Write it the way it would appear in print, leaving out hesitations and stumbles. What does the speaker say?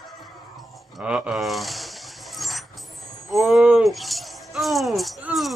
Uh-oh. Oh! Ooh! Ooh!